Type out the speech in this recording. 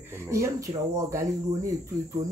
Ihe m chere ọwa ọganiru na-eto eto.